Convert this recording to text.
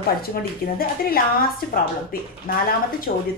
പഠിച്ചുകൊണ്ടിരിക്കുന്നത്. അതിന് last problem, നാലാമത്തെ ചോദ്യം.